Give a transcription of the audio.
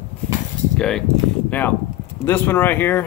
Okay, now this one right here,